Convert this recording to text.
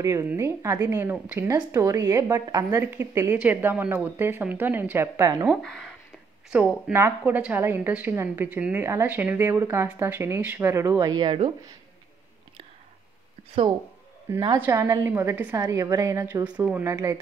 ఉంది. అది నేను చిన్న స్టోరీయే, బట్ అందరికీ తెలియచేద్దామన్న ఉద్దేశంతో నేను చెప్పాను. సో నాకు కూడా చాలా ఇంట్రెస్టింగ్ అనిపించింది. అలా శనిదేవుడు కాస్త శనీశ్వరుడు అయ్యాడు. సో నా ఛానల్ని మొదటిసారి ఎవరైనా చూస్తూ ఉన్నట్లయితే